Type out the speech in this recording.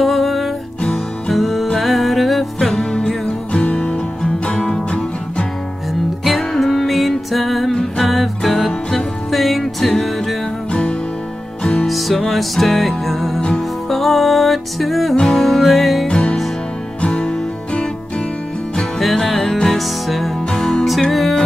A letter from you. And in the meantime, I've got nothing to do, so I stay up far too late, and I listen to.